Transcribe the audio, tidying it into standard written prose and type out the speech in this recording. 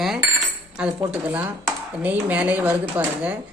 அதை போட்டுக்கலாம். நெய் மேலேயே வருது பாருங்கள்.